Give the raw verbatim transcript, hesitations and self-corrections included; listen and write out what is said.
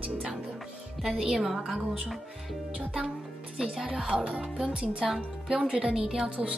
紧张的。但是叶妈妈刚跟我说，就当自己家就好了，不用紧张，不用觉得你一定要做什。